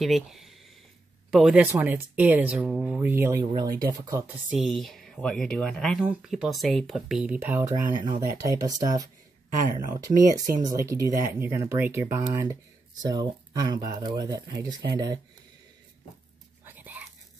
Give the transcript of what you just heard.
TV. But with this one, it is really, really difficult to see what you're doing. And I know people say put baby powder on it and all that type of stuff. I don't know. To me, it seems like you do that and you're going to break your bond. So I don't bother with it. I just kind of, look at that.